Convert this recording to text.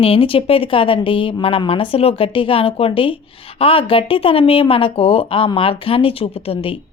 నేను చెప్పేది కాదండి, మన మనసులో గట్టిగా అనుకోండి, ఆ గట్టితనమే మనకు ఆ మార్గాన్ని చూపుతుంది.